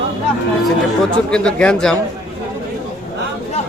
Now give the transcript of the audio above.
দেখছেন যে প্রচুর কিন্তু গ্যাঞ্জাম।